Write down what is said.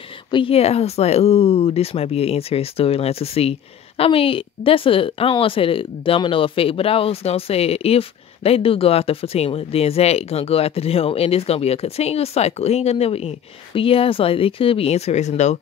But yeah, I was like, ooh, this might be an interesting storyline to see. I mean, that's a, I don't want to say the domino effect, but I was going to say if they do go after Fatima, then Zach going to go after them, and it's going to be a continuous cycle. It ain't going to never end. But yeah, I was like, it could be interesting though.